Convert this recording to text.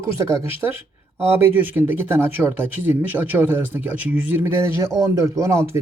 Okursak arkadaşlar, ABC üçgeninde iki tane açıortay çizilmiş. Açıortay arasındaki açı 120 derece. 14 ve 16.